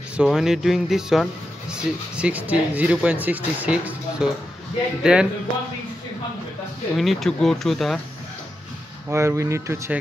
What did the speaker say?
So when you're doing this one 0.66, so then we need to go to the where we need to check.